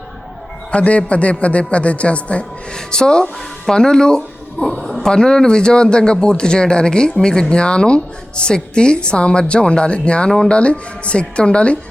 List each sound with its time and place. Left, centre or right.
0.7 s a man's voice: left